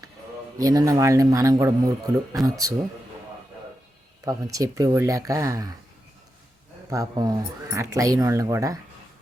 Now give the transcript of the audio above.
ఏనన్న వాళ్ళని మనం కూడా మూర్ఖులు అనొచ్చు. పాపం చెప్పేవాళ్ళు లేక పాపం అట్లా అయిన వాళ్ళని కూడా.